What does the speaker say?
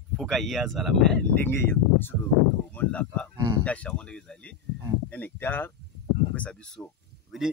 Foka ye azala, mais ndenge biso tomonelaka tâche yango ndenge ezali, 1 hectare opesa biso.